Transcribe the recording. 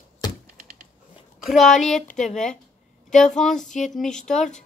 Kraliyet deve. Defans 74.